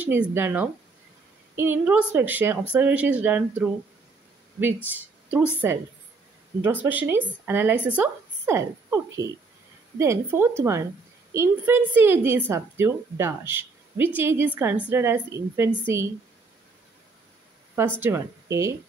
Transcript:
Is done of. In introspection, observation is done through which? Through self. Introspection is analysis of self. Okay. Then fourth one, infancy age is up to dash. Which age is considered as infancy? First one, A.